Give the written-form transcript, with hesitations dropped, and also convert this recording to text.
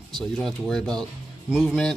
So you don't have to worry about movement.